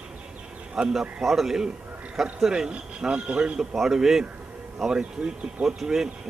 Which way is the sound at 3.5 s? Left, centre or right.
Centre.